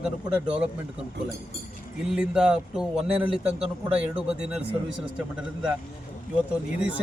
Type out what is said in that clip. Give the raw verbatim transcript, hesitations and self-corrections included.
ಕೂಡ ಡೆವಲಪ್ಮೆಂಟ್ಗೆ ಅನುಕೂಲ ಆಗಿದೆ. ಇಲ್ಲಿಂದ ಅಪ್ ಟು ಹೊನ್ನೇನಹಳ್ಳಿ ತನಕನೂ ಕೂಡ ಎರಡು ಬದಿನಲ್ಲಿ ಸರ್ವಿಸ್ ರಸ್ತೆ ಮಾಡಿರೋದ್ರಿಂದ ಇವತ್ತು ಒಂದು ಹಿರಿ.